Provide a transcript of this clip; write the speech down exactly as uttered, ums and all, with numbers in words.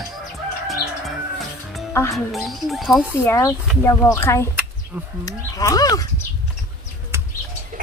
อ่ะ ท้องเสียอย่าบอกใคร